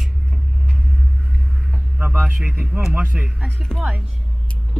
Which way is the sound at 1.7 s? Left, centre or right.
Right.